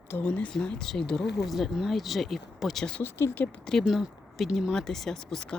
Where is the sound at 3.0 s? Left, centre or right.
Left.